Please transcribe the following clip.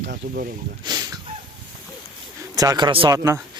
Та то боронка. Ця красотна.